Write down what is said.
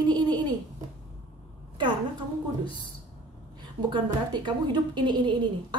Ini, ini, ini. Karena kamu kudus. Bukan berarti kamu hidup ini, ini, ini.